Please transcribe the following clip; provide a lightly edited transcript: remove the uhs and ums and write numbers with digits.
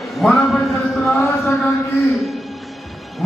మనపై చేస్తున్న అరాచకానికి.